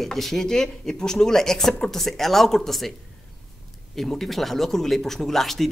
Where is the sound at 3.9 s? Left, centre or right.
Centre.